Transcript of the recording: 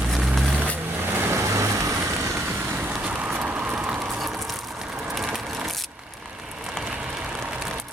(no speech)